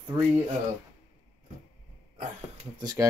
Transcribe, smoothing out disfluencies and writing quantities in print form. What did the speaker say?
Three, this guy.